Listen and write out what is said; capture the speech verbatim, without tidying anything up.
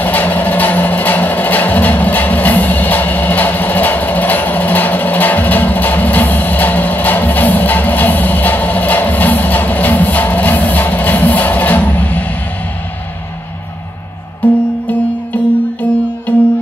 (no speech)